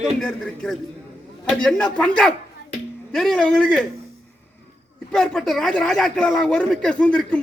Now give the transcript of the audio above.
நேர்ந்திருக்கிறது. அது என்ன பங்கம் தெரியல உங்களுக்கு. இப்பேற்பட்ட ராஜராஜாக்கள் எல்லாம் ஒருமிக்க சூழ்ந்திருக்கும்.